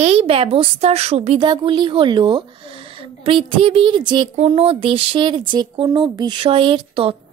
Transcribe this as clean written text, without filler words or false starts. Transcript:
এই ব্যবস্থার সুবিধাগুলি হল পৃথিবীর যে কোনো দেশের যে কোনো বিষয়ের তথ্য।